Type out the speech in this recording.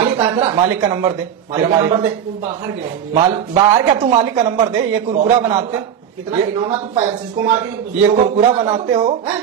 मालिक का नंबर दे। मालिक का नंबर दे। वो बाहर गए। बाहर क्या, तू मालिक का नंबर दे। ये कुरकुरा बनाते, कितना घिनौना तू पैर इसको मार के ये कुरकुरा बनाते हो।